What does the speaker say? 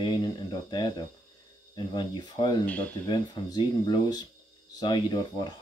Räajnen, un daut deit uk. Un wan jie feelen, daut de Wint vom Sieden blost, saj jie, daut woat